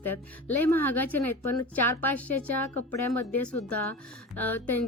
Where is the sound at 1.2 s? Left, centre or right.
Left.